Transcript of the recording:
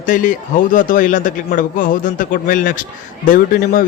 ಮತ್ತೆ ಇಲ್ಲಿ ಹೌದು ಅಥವಾ ಇಲ್ಲ ಅಂತ ಕ್ಲಿಕ್ ಮಾಡಬೇಕು. ಹೌದು ಅಂತ ಕೊಟ್ಟ ಮೇಲೆ ನೆಕ್ಸ್ಟ್, ದಯವಿಟ್ಟು ನಿಮ್ಮ.